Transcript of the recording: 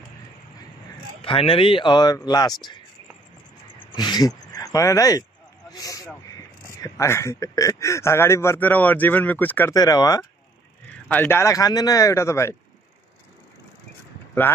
Finally और last होइन दाइ, अगाडि बढ्ते रहो और जीवन में कुछ करते रहो। हाँ, अहिले डायलग खाँदैन एउटा त भाइ। ल।